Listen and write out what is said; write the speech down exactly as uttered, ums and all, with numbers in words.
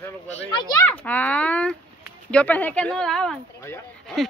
Allá. Ah, yo pensé que no daban. Allá.